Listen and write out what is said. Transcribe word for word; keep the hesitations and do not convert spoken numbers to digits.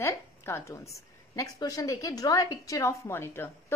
And cartoons. Next question देखिए, draw a picture of monitor. तो।